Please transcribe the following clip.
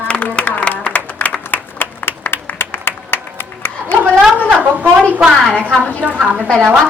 นะคะ เรามาเริ่มกันจากโกโก้ดีกว่านะคะ เมื่อกี้เราถามกันไปแล้วว่า